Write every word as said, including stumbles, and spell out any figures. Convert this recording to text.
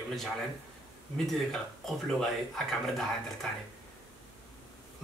Ma jecleen. Mideeda kale, qof la waayay ha kaamirada haya dartaane.